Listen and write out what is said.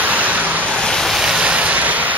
(no speech)